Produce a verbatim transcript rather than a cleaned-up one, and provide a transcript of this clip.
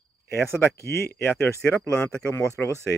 Essa daqui é a terceira planta que eu mostro para vocês.